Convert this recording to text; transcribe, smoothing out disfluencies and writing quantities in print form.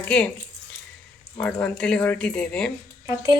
ಹಾಗೆ ಮಾಡುವಂತೇಳಿ ಹೊರಟಿದ್ದೇವೆ. ಮತ್ತೆ.